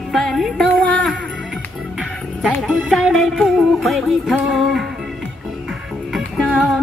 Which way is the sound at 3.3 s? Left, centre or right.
Centre.